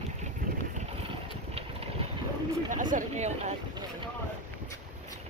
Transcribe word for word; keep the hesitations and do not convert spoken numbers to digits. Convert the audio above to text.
Naasar niya yung ate niya.